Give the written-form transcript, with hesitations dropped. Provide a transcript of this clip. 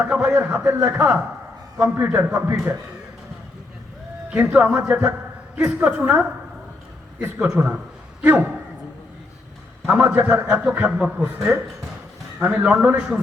কাকা ভাইয়ের হাতের লেখা কম্পিউটার কম্পিউটার, কিন্তু আমার জেঠা কিসকো চুনা ইসকো চুনা। কিউ? আমার জেঠার এত খেদমত করছে, আমি লন্ডনে শুনছি।